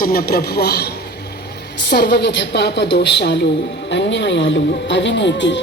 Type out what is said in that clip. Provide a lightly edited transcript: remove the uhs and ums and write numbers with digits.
ప్రభువా, సర్వవిధ పాప దోషాలు, అన్యాయాలు, అవినీతి.